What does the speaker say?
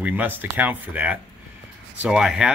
We must account for that. So I have